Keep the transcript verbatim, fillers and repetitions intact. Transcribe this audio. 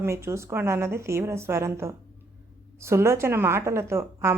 మీరు చూసుకోండి అన్నది తీవ్ర స్వరంతో. సులోచన మాటలతో ఆ.